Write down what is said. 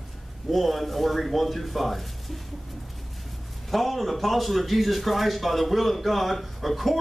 1, I want to read 1 through 5. Paul, an apostle of Jesus Christ by the will of God, according